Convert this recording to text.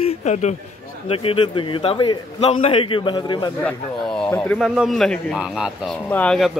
Aduh, nyekidit iki. Tapi nom neh iki Mbah Triman iki. Mbah Triman nom neh iki. Semangat to. Semangat.